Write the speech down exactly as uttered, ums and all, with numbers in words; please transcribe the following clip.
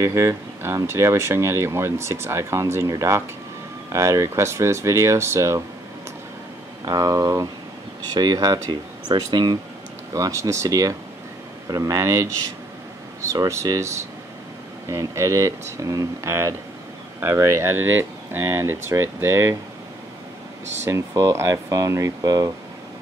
Here. Um, today I'll be showing you how to get more than six icons in your dock. I had a request for this video, so I'll show you how to. First thing, launch into Cydia, go to Manage, Sources, and Edit, and then Add. I've already added it, and it's right there. Sinful iPhone Repo.